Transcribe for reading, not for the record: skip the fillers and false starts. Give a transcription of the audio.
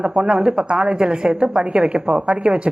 அந்த பொண்ணை வந்து இப்போ காலேஜில் சேர்த்து படிக்க வச்சு.